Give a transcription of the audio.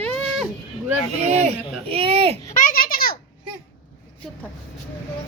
চুপ থাক।